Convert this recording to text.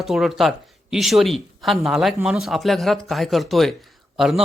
ओरडतात, ईश्वरी, हा नालायक माणूस आपल्या घरात काय करतोय? अर्णव.